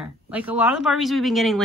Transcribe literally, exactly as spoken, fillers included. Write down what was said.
Like a lot of the Barbies we've been getting